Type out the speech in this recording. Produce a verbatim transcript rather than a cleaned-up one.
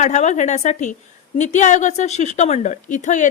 आढावा घेण्यासाठी नीती आयोगाचं शिष्टमंडळ इथं येत.